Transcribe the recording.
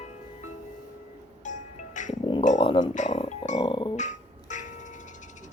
뭔가 화난다.